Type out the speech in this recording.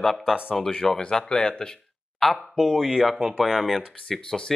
Adaptação dos jovens atletas, apoio e acompanhamento psicossocial.